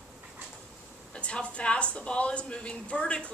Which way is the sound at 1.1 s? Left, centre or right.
Centre.